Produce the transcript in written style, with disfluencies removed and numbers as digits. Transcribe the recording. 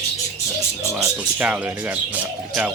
เอามาตัวที่ 9 เลยด้วยกันนะครับตัวที่ 9